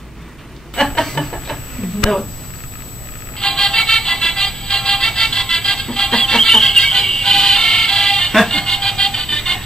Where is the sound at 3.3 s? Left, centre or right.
Centre.